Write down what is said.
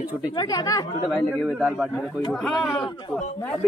छोटे छोटे भाई लगे हुए दाल बांटने में, कोई रोटी बांटने में।